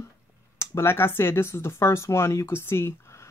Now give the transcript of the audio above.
But like I said, this was the first one. You could see.